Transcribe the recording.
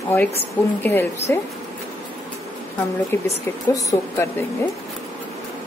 और एक स्पून के हेल्प से हम लोग के बिस्किट को सोक कर देंगे।